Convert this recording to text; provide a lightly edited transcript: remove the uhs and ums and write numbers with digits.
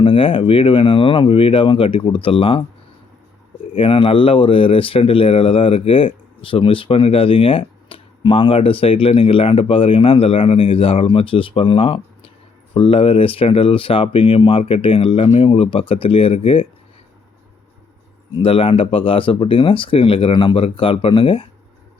பண்ணுங்கள். வீடு வேணும்னாலும் நம்ம வீடாகவும் கட்டி கொடுத்துடலாம். ஏன்னா நல்ல ஒரு ரெசிடென்டல் ஏரியாவில் தான் இருக்குது. ஸோ மிஸ் பண்ணிடாதீங்க. மாங்காடு சைட்டில் நீங்கள் லேண்டு பார்க்குறீங்கன்னா அந்த லேண்டை நீங்கள் தாராளமாக சூஸ் பண்ணலாம். ஃபுல்லாகவே residential, shopping, market எல்லாமே உங்களுக்கு பக்கத்துலேயே இருக்குது. இந்த லேண்டை பார்க்க ஆசைப்பட்டீங்கன்னா ஸ்க்ரீனில் இருக்கிற நம்பருக்கு கால் பண்ணுங்கள்.